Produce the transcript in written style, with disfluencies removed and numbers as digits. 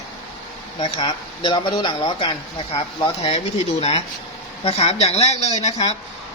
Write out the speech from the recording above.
นะครับ เดี๋ยวเรามาดูหลังล้อกันนะครับล้อแท้วิธีดูนะครับ อย่างแรกเลยนะครับ